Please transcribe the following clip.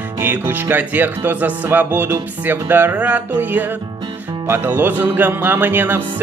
И кучка тех, кто за свободу псевдоратует, под лозунгом «А мне на все.